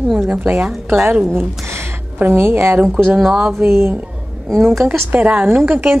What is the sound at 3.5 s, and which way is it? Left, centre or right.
Speech, right.